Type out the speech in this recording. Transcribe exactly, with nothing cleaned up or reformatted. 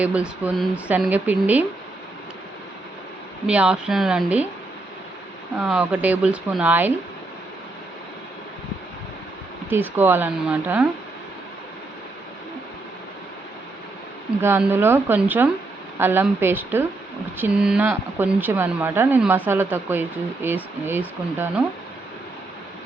Table spoon శనగపిండి, మీ optional అండి. ఒక table spoon oil తీసుకోవాలన్నమాట. ఇంకా అందులో కొంచెం అల్లం పేస్ట్, ఒక చిన్న కొంచెం అనమాట. నేను మసాలా తక్కువ వేసుకుంటాను.